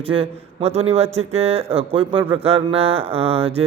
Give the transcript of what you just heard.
છે. મહત્ત્વની વાત છે કે કોઈ પણ પ્રકારના જે